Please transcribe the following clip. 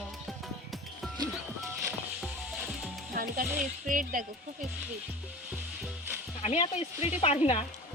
ধান কাটার স্পিড দেখো, খুব স্পিড। আমি এত স্পিডই পারি না।